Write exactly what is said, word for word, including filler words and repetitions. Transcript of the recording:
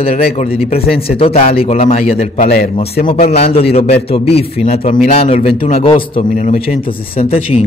Del record di presenze totali con la maglia del Palermo. Stiamo parlando di Roberto Biffi, nato a Milano il ventuno agosto millenovecentosessantacinque.